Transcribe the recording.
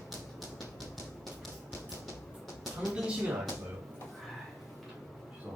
항등식은 아닌가요? 죄송.